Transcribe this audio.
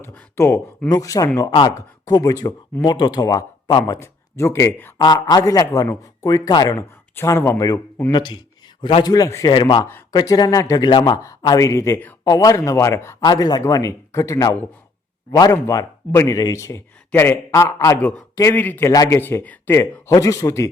તો નુકસાનનો આગ ખૂબ જ મોટો થવા પામત. જોકે આ આગ લાગવાનું કોઈ કારણ જાણવા મળ્યું નથી. રાજુલા શહેરમાં કચરાના ઢગલામાં આવી રીતે અવારનવાર આગ લાગવાની ઘટનાઓ વારંવાર બની રહી છે, ત્યારે આ આગ કેવી રીતે લાગે છે તે હજુ સુધી.